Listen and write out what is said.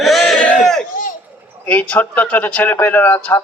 এই ছোট্ট ছোট ছেলেপেলেরা।